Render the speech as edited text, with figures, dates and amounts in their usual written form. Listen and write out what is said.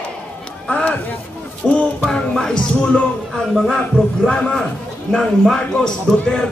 At upang maisulong ang mga programa ng Marcos Duterte.